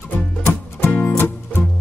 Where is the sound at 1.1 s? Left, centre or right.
Left.